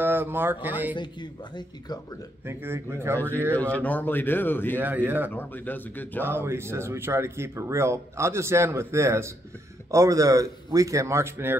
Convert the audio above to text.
Mark? I think you covered it. Think we covered it? As you normally do. He normally does a good job. Well, he says we try to keep it real. I'll just end with this. Over the weekend, Mark's been here.